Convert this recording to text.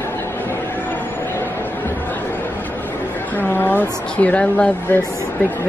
Oh, that's cute. I love this big